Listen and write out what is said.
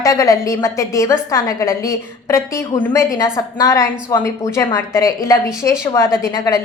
ಮಠಗಳಲ್ಲಿ ಮತ್ತು ದೇವಸ್ಥಾನಗಳಲ್ಲಿ ಪ್ರತಿ ಹುಣ್ಣಿಮೆ ದಿನ ಸತ್ಯನಾರಾಯಣ ಸ್ವಾಮಿ ಪೂಜೆ ಮಾಡ್ತಾರೆ. ಇಲ್ಲ ವಿಶೇಷವಾದ ದಿನಗಳಲ್ಲಿ.